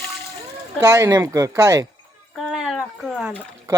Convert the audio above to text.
काय नेमकं काय? कळायला कळालं.